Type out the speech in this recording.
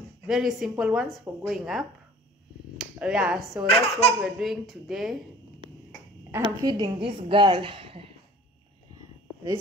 Very simple ones for going up. Yeah, so that's what we're doing today. I'm feeding this girl. This.